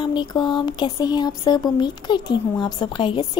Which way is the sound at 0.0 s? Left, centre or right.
Centre.